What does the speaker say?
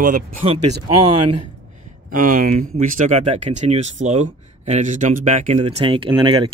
While the pump is on, we still got that continuous flow, and it just dumps back into the tank. And then I got a